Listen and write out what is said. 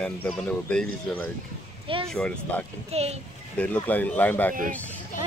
And when they were babies, they're like short and stocky. They look like linebackers.